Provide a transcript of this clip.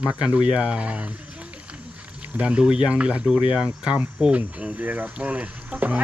Makan durian. Dan durian ni lah durian kampung. Durian kampung ni.